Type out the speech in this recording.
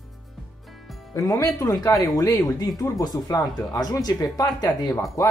În momentul în care uleiul din turbosuflantă ajunge pe partea de evacuare,